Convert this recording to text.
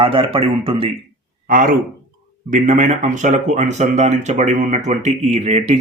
ఆధారపడి ఉంటుంది. 6 భిన్నమైన అంశాలకు అనుసంధానించబడి ఉన్నటువంటి ఈ రేటింగ్.